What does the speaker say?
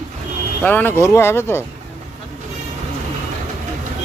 তার মানে ঘরোয়া হবে তো?